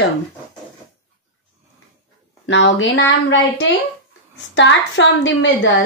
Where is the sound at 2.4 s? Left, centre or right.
Left.